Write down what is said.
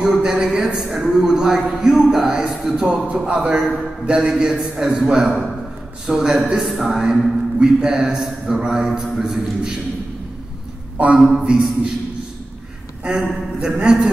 Your delegates, and we would like you guys to talk to other delegates as well, so that this time we pass the right resolution on these issues. And the matter